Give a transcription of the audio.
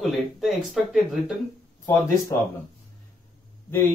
Calculate the expected return for this problem. The